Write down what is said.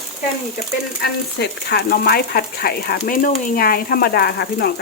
แค่นี้ก็เป็นอันเสร็จค่ะหน่อไม้ผัดไข่ค่ะ เมนูง่ายๆธรรมดาค่ะพี่น้อง